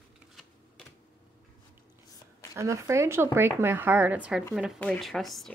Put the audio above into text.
I'm afraid you'll break my heart. It's hard for me to fully trust